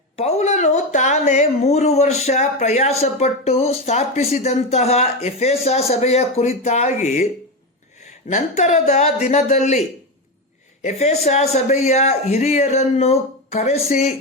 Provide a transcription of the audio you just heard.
ಪೌಲನು ತಾನೇ 3 ವರ್ಷ ಪ್ರಯಾಸಪಟ್ಟು ಸ್ಥಾಪಿಸಿದಂತಹ ಎಫೆಸ ಸಭೆಯ ಕುರಿತಾಗಿ ನಂತರದ ದಿನದಲ್ಲಿ ಎಫೆಸ ಸಭೆಯ ಹಿರಿಯರನ್ನು ಕರೆಸಿ.